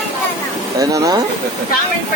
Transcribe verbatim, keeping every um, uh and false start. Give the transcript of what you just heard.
ఏనా?